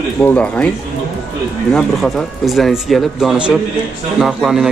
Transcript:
Bo'ldi, ag'ang. Yana bir qator o'zlaringiz kelib donishib, narxlarni.